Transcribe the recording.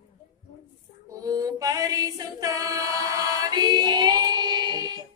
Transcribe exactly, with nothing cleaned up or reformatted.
ஓ பரிசுத்த ஆவியே.